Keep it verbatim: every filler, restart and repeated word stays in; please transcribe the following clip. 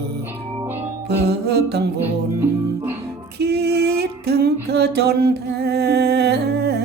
เพ้อกังวล คิดถึงเธอจนแท